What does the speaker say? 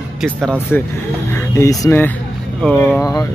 किस तरह से इसमें।